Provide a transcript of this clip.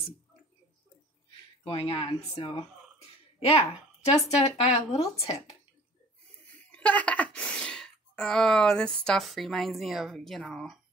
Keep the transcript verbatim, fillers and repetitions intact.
Going on. So yeah, just a, a little tip. Oh, this stuff reminds me of, you know,